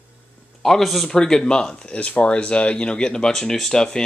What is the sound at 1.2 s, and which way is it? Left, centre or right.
Speech, centre.